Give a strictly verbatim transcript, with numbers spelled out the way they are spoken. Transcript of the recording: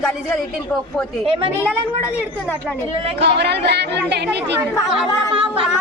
గలీజ్గా తిట్టింది పోకపోతే. పిల్లలను కూడా తిడుతుంది అట్లా. కవరాలు బ్యాగులు ఉంటాయి అన్ని.